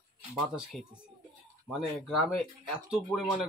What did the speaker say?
বাতাস খাইতেছি। মানে গ্রামে এত পরিমাণে।